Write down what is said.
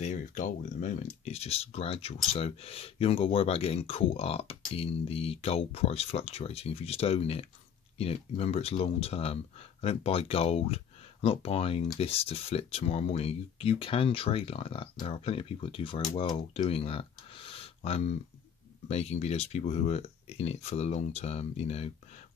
Theory of gold at the moment, it's just gradual. So you haven't got to worry about getting caught up in the gold price fluctuating. If you just own it, you know, remember it's long term. I don't buy gold. I'm not buying this to flip tomorrow morning. You can trade like that. There are plenty of people that do very well doing that. I'm making videos for people who are in it for the long term, you know.